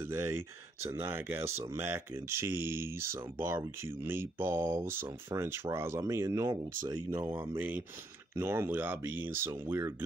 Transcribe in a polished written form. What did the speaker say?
Tonight I got some mac and cheese, some barbecue meatballs, some French fries. I mean, normal say, you know what I mean? Normally I'll be eating some weird.